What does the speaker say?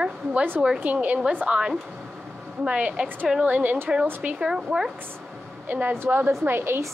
Was working and was on. My external and internal speaker works, and as well as my AC.